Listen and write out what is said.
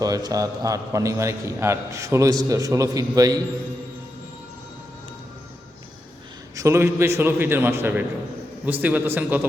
6, 7, 8 মানে কি 8, 16 square, 16 feet by 16 feet by 16 ফিটের মাস্টার বেডরুম। বুঝতেই পারতেছেন কত।